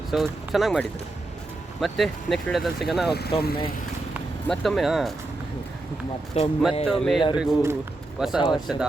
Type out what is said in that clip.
So ಚೆನ್ನಾಗಿ ಮಾಡಿದ್ರು. ಮತ್ತೆ ನೆಕ್ಸ್ಟ್ ವಿಡಿಯೋದಲ್ಲಿ ಸಿಗೋಣ. ಮತ್ತೊಮ್ಮೆ. ಮತ್ತೊಮ್ಮೆ, ಹಾಂ. ಮತ್ತೊಮ್ಮೆ. ಮತ್ತೊಮ್ಮೆ ಎಲ್ರಿಗೂ ಹೊಸ ವರ್ಷದ.